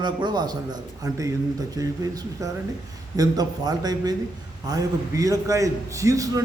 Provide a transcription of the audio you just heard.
కూడా వాసన రాదు. అంటే ఎంత చెడిపోయింది చూసారండి, ఎంత ఫాల్ట్ అయిపోయింది. ఆ యొక్క బీరకాయ జీన్స్లో.